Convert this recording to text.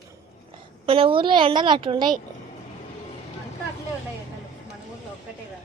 మన ఊర్లో ఎండలు అట్లుండయి. అంతా అట్లే ఉన్నాయి ఎండలు, మన ఊర్లో ఒక్కటే కాదు.